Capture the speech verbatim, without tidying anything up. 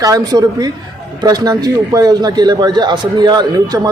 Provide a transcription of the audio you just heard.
कायमस्वरूपी प्रश्नांची उपाययोजना केल्या पाहिजे, असं मी या न्यूजच्या.